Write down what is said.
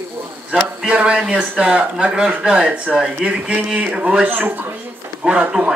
За первое место награждается Евгений Власюк, город Умань.